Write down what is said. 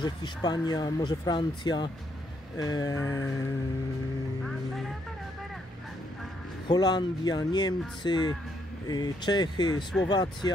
Hiszpania, może Francja, Holandia, Niemcy, Czechy, Słowacja.